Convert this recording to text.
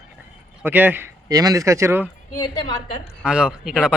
Okay, ఏమేమి తీసుకొచ్చారు? నేనైతే మార్కర్. ఆగో ఇక్కడ.